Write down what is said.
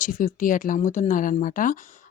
50 అట్లా అమ్ముతున్నారనమాట.